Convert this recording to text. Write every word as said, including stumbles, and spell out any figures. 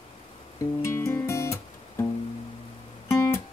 (no speech)